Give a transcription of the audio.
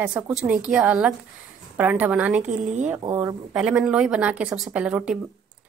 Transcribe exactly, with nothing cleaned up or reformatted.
ऐसा कुछ नहीं किया अलग परांठा बनाने के लिए। और पहले मैंने लोई बना के सबसे पहले रोटी।